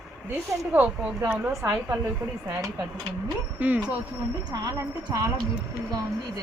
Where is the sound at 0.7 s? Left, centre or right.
Right.